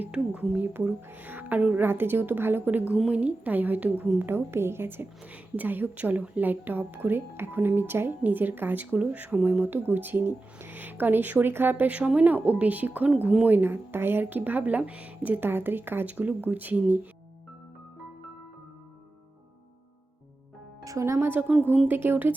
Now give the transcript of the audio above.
একটু ঘুমিয়ে পড়ুক। আর রাতে যেহেতু ভালো করে ঘুমোয়নি, তাই হয়তো ঘুমটাও পেয়ে গেছে। যাই হোক, চলো লাইটটা অফ করে এখন আমি যাই নিজের কাজগুলো সময় মতো গুছিয়ে নিই, কারণ এই শরীর খারাপের সময় না ও বেশিক্ষণ ঘুমোয় না, তাই আর কি ভাবলাম যে তাড়াতাড়ি কাজগুলো গুছিয়ে নিই। সোনামা যখন ঘুম থেকে উঠেছে।